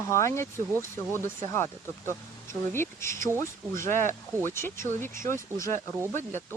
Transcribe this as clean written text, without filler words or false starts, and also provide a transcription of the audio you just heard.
Намагання цього всього досягати. Тобто чоловік щось уже хоче, чоловік щось уже робить для того.